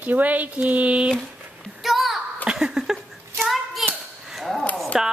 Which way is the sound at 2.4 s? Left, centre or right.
Centre.